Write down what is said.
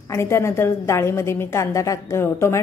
आणि त्यानंतर डाळीमध्ये मी कांदा टोमॅटो.